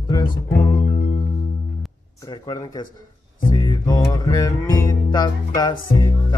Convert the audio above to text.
3, 1. Recuerden que es si, do, re, mi, ta, ta, si, ta.